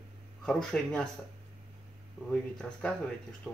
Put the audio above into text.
Хорошее мясо. Вы ведь рассказываете, что